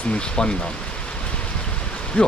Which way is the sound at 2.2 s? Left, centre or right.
Left.